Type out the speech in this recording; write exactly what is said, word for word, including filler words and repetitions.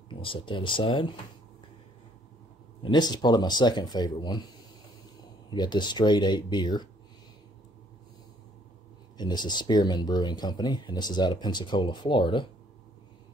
We'll set that aside. And this is probably my second favorite one. We got this Straight eight beer. And this is Spearman Brewing Company, and this is out of Pensacola, Florida.